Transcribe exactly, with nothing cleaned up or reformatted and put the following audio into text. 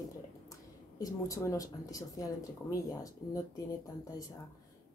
Es mucho menos antisocial, entre comillas, no tiene tanta esa.